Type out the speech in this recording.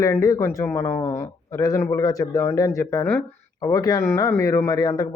అండి, కొంచెం మనం రీజనబుల్గా చెప్దామండి అని చెప్పాను. ఓకే అన్న, మీరు మరి ఎంతకు.